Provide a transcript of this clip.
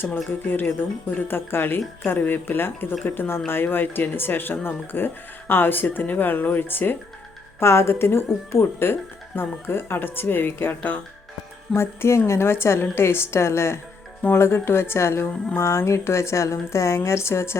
പച്ചമുളക് കീറിയതും ഒരു തക്കാളി, കറിവേപ്പില ഇതൊക്കെ ഇട്ട് നന്നായി വഴറ്റിയതിന് ശേഷം നമുക്ക് ആവശ്യത്തിന് വെള്ളമൊഴിച്ച് പാകത്തിന് ഉപ്പിട്ട് നമുക്ക് അടച്ച് വേവിക്കാം കേട്ടോ. മത്തി എങ്ങനെ വെച്ചാലും ടേസ്റ്റല്ലേ. മുളകിട്ട് വെച്ചാലും മാങ്ങ ഇട്ട് വെച്ചാലും തേങ്ങ അരച്ച് വെച്ചാലും.